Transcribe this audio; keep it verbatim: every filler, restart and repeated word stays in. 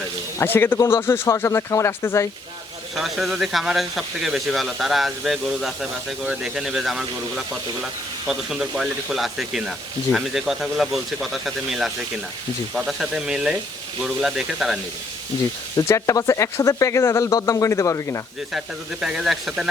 দেবো। আর সেক্ষেত্রে কোনো দর্শক সরাসরি আপনার খামারে আসতে চাই? সরাসরি যদি খামার আসে সব থেকে বেশি ভালো। তারা আসবে, গরু যাচাই বাছাই করে দেখে নেবে যে আমার গরুগুলা কতগুলা কত সুন্দর কোয়ালিটি ফুল আছে কিনা, জি। আমি যে কথাগুলো বলছি কথার সাথে মিল আছে কিনা, জি। কথার সাথে মিলে গরুগুলা দেখে তারা নেবে। জি, তো চারটা বাচ্চা একসাথে প্যাকেজ নেয় তাহলে দরদাম করে নিতে পারবে কিনা? যে চারটা যদি প্যাকেজ একসাথে।